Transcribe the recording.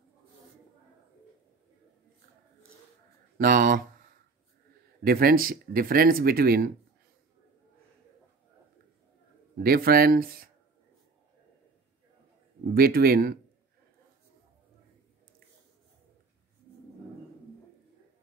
Now difference between